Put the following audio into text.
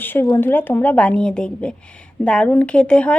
অবশ্যই বন্ধুরা তোমরা বানিয়ে দেখবে, দারুণ খেতে হয়।